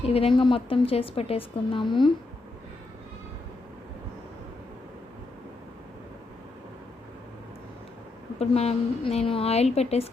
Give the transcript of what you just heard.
ఈ విధంగా మొత్తం చేసి పెట్టేసుకుందాము. ఇప్పుడు నేను ఆయిల్ పెట్టేసుకున్నాను.